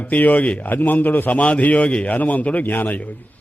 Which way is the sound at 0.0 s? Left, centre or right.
Left.